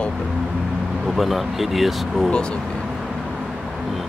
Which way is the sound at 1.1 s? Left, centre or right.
Centre.